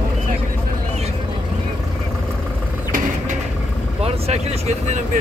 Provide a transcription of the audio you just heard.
Barı çəkiliş gedir, denən.